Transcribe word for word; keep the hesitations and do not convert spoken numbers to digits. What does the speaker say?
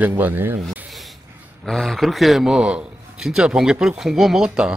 쟁반이에요. 아, 그렇게 뭐 진짜 번개불에 콩 구워 먹었다.